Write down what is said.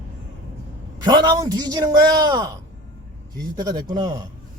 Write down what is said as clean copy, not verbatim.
변하면 뒤지는 거야. 뒤질 때가 됐구나.